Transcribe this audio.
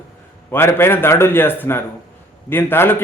వారిపైన దాడులు చేస్తున్నారు. దీని తాలూకు.